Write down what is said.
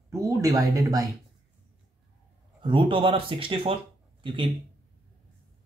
2 divided by root over of 64, क्योंकि।